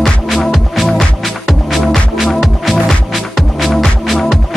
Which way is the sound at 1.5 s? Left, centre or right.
Centre.